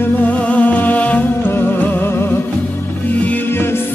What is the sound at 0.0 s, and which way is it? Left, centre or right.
Music, left.